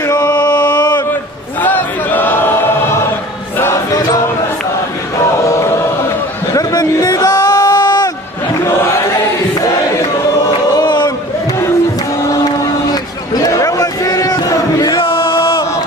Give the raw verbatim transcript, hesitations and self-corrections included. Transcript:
درب النضال نحن عليه سائرون. يا وزير التربية.